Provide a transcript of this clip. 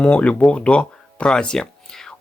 Любов до праці.